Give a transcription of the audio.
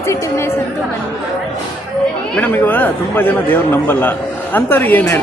Positiveness ಅಂತೂ ಬಂದಿದೆ. Madam, ಈಗ ತುಂಬ ಜನ ದೇವ್ರು ನಂಬಲ್ಲ ಅಂಥವ್ರಿಗೆ ಏನು?